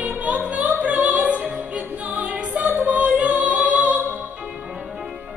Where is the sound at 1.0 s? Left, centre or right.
Right.